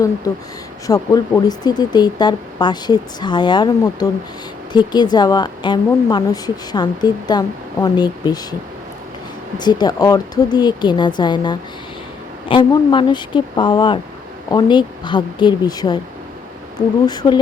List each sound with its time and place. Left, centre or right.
0.9 s a woman's voice: centre
9.6 s speech: centre
17.1 s speech: centre